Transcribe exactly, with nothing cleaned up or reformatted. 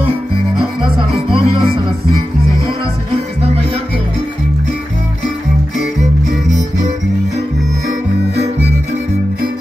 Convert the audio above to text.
Aplausos a los novios, a las señoras, señores que están bailando.